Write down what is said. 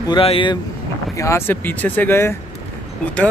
पूरा ये यहाँ से पीछे से गए उधर।